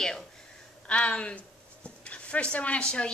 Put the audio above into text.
You. First I want to show